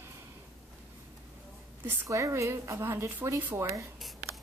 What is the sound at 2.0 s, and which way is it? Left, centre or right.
A woman's voice, right.